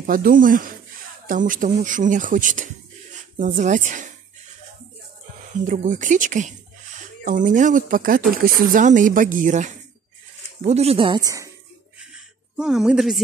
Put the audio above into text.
Подумаю, потому что муж у меня хочет назвать другой кличкой. А у меня вот пока только Сюзанна и Багира. Буду ждать. Ну, а мы, друзья,